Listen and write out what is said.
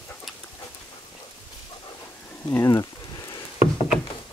And the